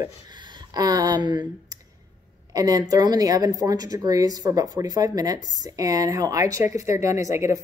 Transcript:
And then throw them in the oven 400 degrees for about 45 minutes. And how I check if they're done is I get a